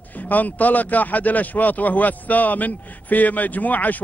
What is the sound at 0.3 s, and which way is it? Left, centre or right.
Speech, left.